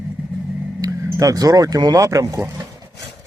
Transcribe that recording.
Так, в зворотньому напрямку.